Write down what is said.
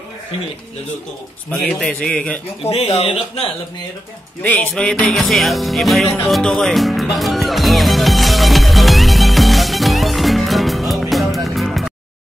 Sige, luluto ko. Spaghetti, sige. Hindi, hirap na. Alam na hirap yan. Hindi, spaghetti kasi iba yung luto ko eh.